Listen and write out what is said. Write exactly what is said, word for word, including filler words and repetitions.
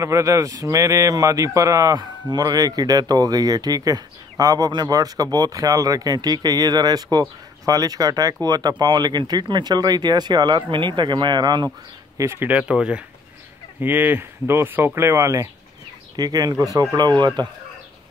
Brothers, मेरे मादीपरा मुर्गे की डेथ हो गई है, ठीक है। आप अपने बर्ड्स का बहुत ख्याल रखें, ठीक है। ये ज़रा इसको फालिज का अटैक हुआ था पाँव, लेकिन ट्रीटमेंट चल रही थी, ऐसी हालात में नहीं था कि मैं हैरान हूँ कि इसकी डेथ हो जाए। ये दो सोकड़े वाले हैं, ठीक है, इनको सोकड़ा हुआ था।